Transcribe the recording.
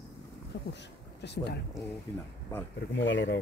Recurso, presentalo. Bueno, o final, vale. Pero como valora?